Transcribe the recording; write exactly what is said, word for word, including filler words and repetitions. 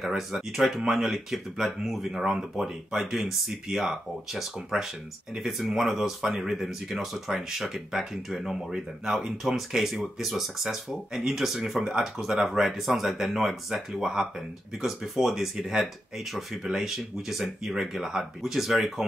Arrest is that you try to manually keep the blood moving around the body by doing C P R or chest compressions. And if it's in one of those funny rhythms, you can also try and shock it back into a normal rhythm. Now, in Tom's case, it, this was successful. And interestingly, from the articles that I've read, it sounds like they know exactly what happened, because before this, he'd had atrial fibrillation, which is an irregular heartbeat, which is very common.